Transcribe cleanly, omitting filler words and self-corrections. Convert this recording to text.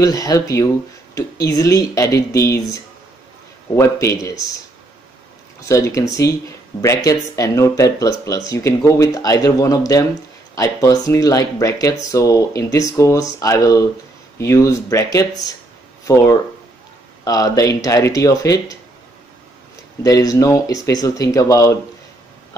Will help you to easily edit these web pages. So as you can see, Brackets and Notepad++. You can go with either one of them. I personally like Brackets, so in this course I will use Brackets for the entirety of it. There is no special thing about